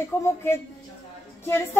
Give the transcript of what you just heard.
Como que quieres.